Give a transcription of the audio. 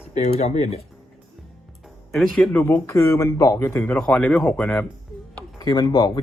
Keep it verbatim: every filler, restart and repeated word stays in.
Spell จอมเวทเนี่ย Elder Quest Rulebook คือมันบอกจนถึงตัวละครเลเวลหกเลยนะครับ คือมันบอก